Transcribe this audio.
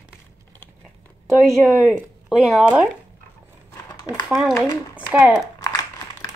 Dojo Leonardo. And finally, this guy.